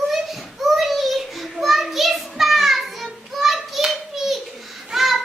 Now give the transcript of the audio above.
Поліг, поки смажив, поки пік, а.